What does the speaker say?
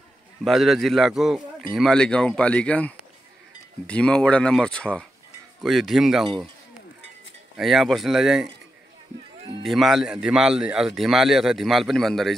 बाजुरा जिल्लाको हिमाली गाउँपालिका धिमा वडा नम्बर 6 को यो धिम गाउँ हो। यहाँ बस्नेलाई चाहिँ धिमाल अथवा धिमाले अथवा धिमाल पनि भन्दो रहेछ।